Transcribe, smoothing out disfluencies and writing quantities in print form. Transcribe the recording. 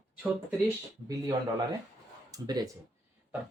36 billion ডলারে বেড়েছে। তার।